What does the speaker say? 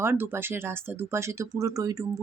দুপাশের রাস্তা, দুপাশে তো পুরো টইটুম্বুর।